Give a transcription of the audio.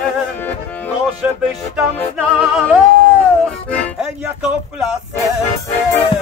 Może byś tam znalazł jako flaseczkę.